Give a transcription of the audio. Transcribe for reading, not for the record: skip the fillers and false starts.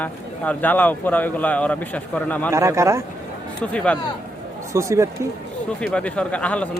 আর জ্বালাও পোড়াও এগুলা ওরা বিশ্বাস করে না। মানুষ কারা কারা? সুফিবাদ। সুসিবাদ কি? সুফিবাদী সরকার, আহলে।